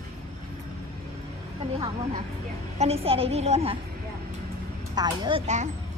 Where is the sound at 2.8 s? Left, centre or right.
Right.